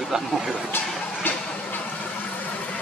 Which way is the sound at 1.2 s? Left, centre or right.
Left.